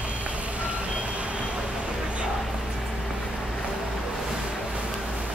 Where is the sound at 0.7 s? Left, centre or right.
Right.